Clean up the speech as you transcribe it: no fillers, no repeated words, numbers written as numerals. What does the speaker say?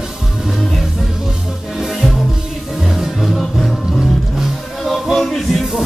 Es el gusto que me llevo y se me hace mi propio. Cargado con mi circo.